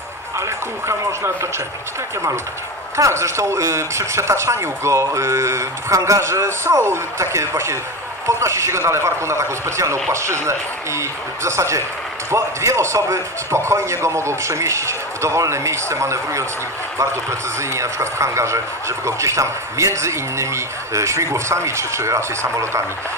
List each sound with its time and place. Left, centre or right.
0.4 s a man's voice: right
3.0 s a man's voice: right